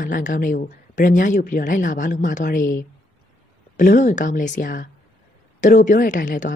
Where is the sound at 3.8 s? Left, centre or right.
Left.